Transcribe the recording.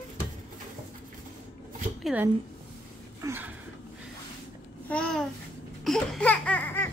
Waylon.